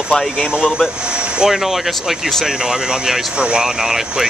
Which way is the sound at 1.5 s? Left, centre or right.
Centre.